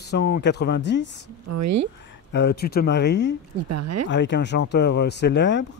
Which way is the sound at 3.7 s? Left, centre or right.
Right.